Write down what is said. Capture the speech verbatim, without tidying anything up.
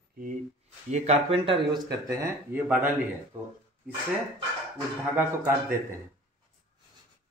कि ये carpenter use करते हैं, ये बाडाली है, तो इससे उस धागा को काट देते हैं।